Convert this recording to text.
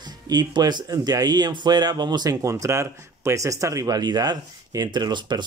Y pues de ahí en fuera vamos a encontrar pues esta rivalidad entre los personajes.